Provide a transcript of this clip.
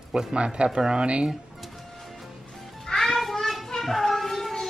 With my pepperoni. I want pepperoni.